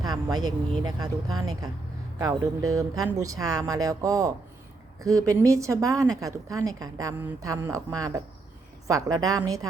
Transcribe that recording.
ทำไว้อย่างนี้นะคะ ทุกท่านเลยค่ะ เก่าเดิมๆท่านบูชามาแล้วก็ คือเป็นมีดชาวบ้านนะคะทุกท่านเลยค่ะดำทำออกมาแบบ ฝักแล้วด้ามนี้ท